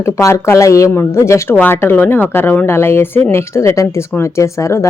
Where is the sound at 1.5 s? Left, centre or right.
Left.